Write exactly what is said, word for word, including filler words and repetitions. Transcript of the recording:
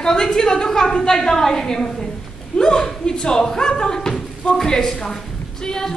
Летіла до хати та й давай гримати. Ну, нічого, хата покришка. Чия ж